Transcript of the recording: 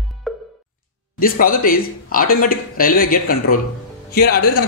This project is automatic railway gate control. Here hardware.